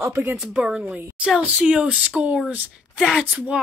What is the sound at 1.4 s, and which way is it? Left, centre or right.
A woman's voice, right.